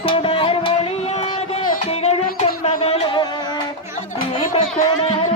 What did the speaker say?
சுடர் ஒளியாக திகழும் பொன்மகளே, தீப சுடர்.